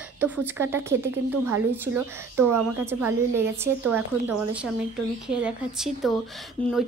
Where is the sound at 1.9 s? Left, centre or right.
Centre.